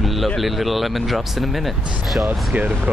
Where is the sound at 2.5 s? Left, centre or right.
Right.